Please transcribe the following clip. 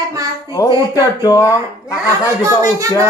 Mas. Oh, udah dong. Kakak saya juga udah.